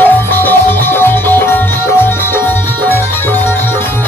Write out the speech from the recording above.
(no speech)